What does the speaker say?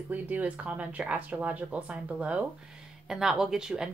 Do is comment your astrological sign below, and that will get you